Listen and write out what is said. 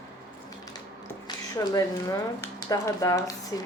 Şuralarını daha da.